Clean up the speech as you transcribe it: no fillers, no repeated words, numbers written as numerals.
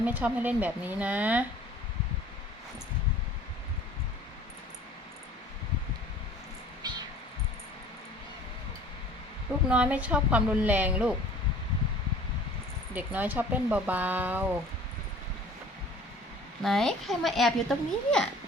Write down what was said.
ไม่ชอบให้เล่นแบบนี้นะ ลูกน้อยไม่ชอบความรุนแรงลูก เด็กน้อยชอบเล่นเบาๆ ไหนใครมาแอบอยู่ตรงนี้เนี่ย